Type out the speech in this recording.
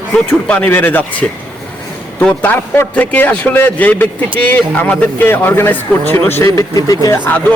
প্রচুর পানি বেড়ে যাচ্ছে। তো তারপর থেকে আসলে যে ব্যক্তিটি আমাদেরকে অর্গানাইজ করছিল সেই ব্যক্তিটিকে আদৌ।